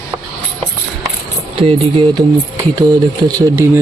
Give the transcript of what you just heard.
তো এদিকে তো মুখিত দেখতেছো ডিমের।